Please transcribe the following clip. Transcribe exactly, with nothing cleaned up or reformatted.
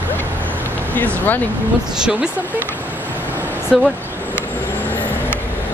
He's running. He wants to show me something? So what?